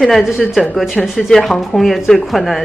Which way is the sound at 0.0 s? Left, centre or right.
Centre.